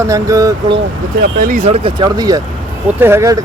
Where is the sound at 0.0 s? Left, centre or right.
Centre.